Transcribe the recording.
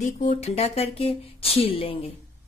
को ठंडा करके छील लेंगे।